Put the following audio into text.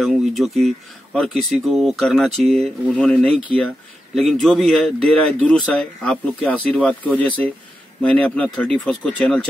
हूँ जो कि और किसी को वो करना चाहिए, उन्होंने नहीं किया। लेकिन जो भी है देर आए दुरुस्त आए, आप लोग के आशीर्वाद की वजह से मैंने अपना 31 को चैनल।